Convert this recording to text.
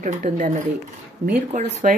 ఉంటుంది అన్నది మీరు కూడా స్వయం.